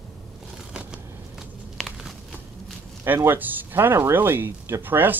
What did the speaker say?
And what's kind of really depressing.